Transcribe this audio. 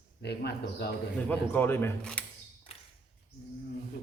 เลขมาตัวเก่าตัว เลขว่าตัวเก่าเลยไหม อืมคือ